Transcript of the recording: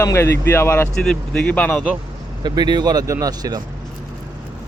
দিক দিয়ে আবার আসছি, দেখি বানাও তো, ভিডিও করার জন্য আসছিলাম।